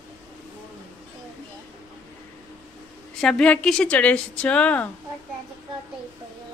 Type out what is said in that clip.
সাবিহা কিসে চড়ে এসেছো?